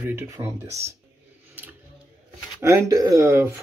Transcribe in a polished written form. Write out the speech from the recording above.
From this. And